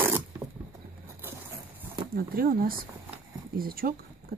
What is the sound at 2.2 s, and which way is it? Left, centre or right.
Speech, right.